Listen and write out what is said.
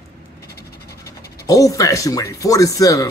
Old-fashioned way, 47,